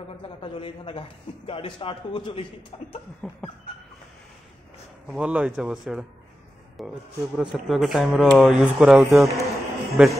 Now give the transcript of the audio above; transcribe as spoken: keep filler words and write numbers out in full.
କରିଥିଲା, ଗାଡ଼ିଟା ଜଳି ଯାଇଥାନ୍ତା, ଗାଡ଼ି ଗାଡ଼ି ଷ୍ଟାର୍ଟ ହଉ ଜଳି ଯାଇଥାନ୍ତା। ଭଲ ହେଇଛି ଅବଶ୍ୟ ଏଇଟା। ପୁରା ସେତେବେଳ ଟାଇମ୍ର ୟୁଜ୍ କରାହେଉଥିବା।